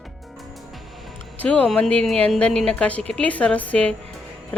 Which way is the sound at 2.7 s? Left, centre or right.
Left.